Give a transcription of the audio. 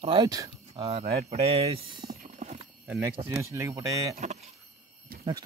Right. Right പോട്ടെ. Next ജംഗ്ഷനിലേക്ക് പോട്ടെ. Next.